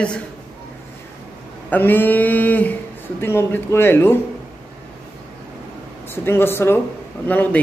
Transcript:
আমি shooting complete কৰি আহিলোঁ, শ্বুটিং কৰিছিলোঁ আপোনালোক।